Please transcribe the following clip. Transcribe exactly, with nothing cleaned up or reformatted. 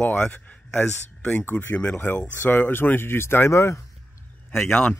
Life as being good for your mental health. So I just want to introduce Damo. How you going?